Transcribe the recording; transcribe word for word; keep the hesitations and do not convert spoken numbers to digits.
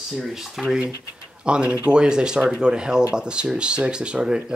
Series three. On the Nagoyas, they started to go to hell about the Series six. They started.